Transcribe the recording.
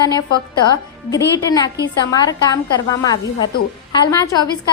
અને ફક્ત ગ્રીટ નાખી સમારકામ કરવામાં આવ્યું હતું. હાલમાં 24.